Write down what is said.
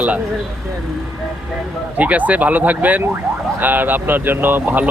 ঠিক আছে, ভালো থাকবেন, আর আপনার জন্য ভালো।